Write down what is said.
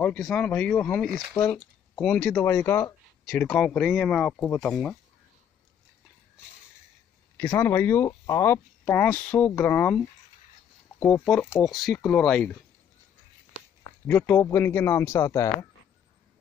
और किसान भाइयों, हम इस पर कौन सी दवाई का छिड़काव करेंगे मैं आपको बताऊंगा। किसान भाइयों, आप 500 ग्राम कॉपर ऑक्सीक्लोराइड जो टॉप गन के नाम से आता है,